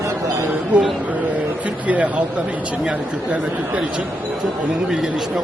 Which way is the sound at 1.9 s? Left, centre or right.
Right.